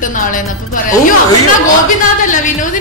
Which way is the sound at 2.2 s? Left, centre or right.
Left.